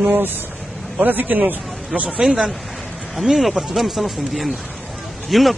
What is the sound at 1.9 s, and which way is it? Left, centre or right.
Speech, centre.